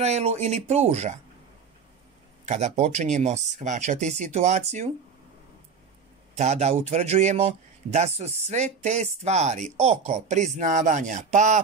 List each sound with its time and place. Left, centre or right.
0.0 s a man's voice: right
2.4 s a man's voice: right
6.3 s a man's voice: right